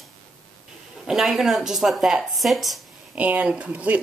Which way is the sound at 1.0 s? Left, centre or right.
Centre.